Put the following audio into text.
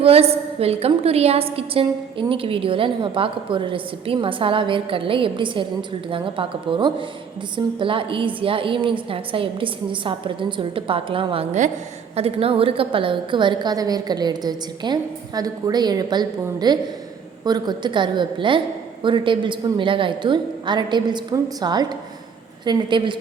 Viewers, welcome to Riya's Kitchen. இன்றைக்கி வீடியோவில் நம்ம பார்க்க போகிற ரெசிபி மசாலா வேர்க்கடலை எப்படி செய்கிறதுன்னு சொல்லிட்டு தாங்க பார்க்க போகிறோம். இது சிம்பிளாக ஈஸியாக ஈவினிங் ஸ்நாக்ஸாக எப்படி செஞ்சு சாப்பிட்றதுன்னு சொல்லிட்டு பார்க்கலாம் வாங்க. அதுக்கு நான் ஒரு கப் அளவுக்கு வறுக்காத வேர்க்கடலை எடுத்து வச்சுருக்கேன். அது கூட 7 பல் பூண்டு, ஒரு கொத்து கருவேப்பிலை, 1 டேபிள் ஸ்பூன் மிளகாய்த்தூள், அரை table spoon salt, 2 table